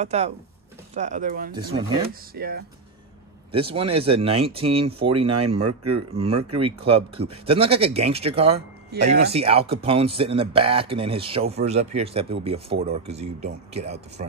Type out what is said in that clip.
About that other one. This one here? Case, yeah. This one is a 1949 Mercury Club Coupe. Doesn't look like a gangster car? Yeah. Like you're going to see Al Capone sitting in the back and then his chauffeur's up here, except it will be a four-door because you don't get out the front.